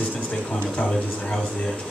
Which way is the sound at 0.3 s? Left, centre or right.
Centre.